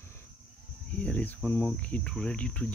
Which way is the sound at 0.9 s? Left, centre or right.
Centre.